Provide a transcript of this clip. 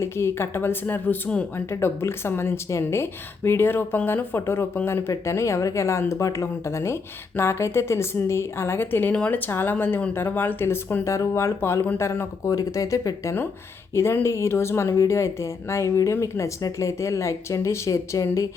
కట్టవలసిన రుసుము అంటే డబ్బులకి సంబంధించినవి అండి. వీడియో రూపంగాను ఫోటో రూపంగాను పెట్టాను, ఎవరికి ఎలా అందుబాటులో ఉంటుందని. నాకైతే తెలిసింది, అలాగే తెలియని వాళ్ళు చాలామంది ఉంటారు, వాళ్ళు తెలుసుకుంటారు, వాళ్ళు పాల్గొంటారని ఒక కోరికతో అయితే పెట్టాను. ఇదండి ఈరోజు మన వీడియో అయితే. నా ఈ వీడియో మీకు నచ్చినట్లయితే లైక్ చేయండి, షేర్ చేయండి.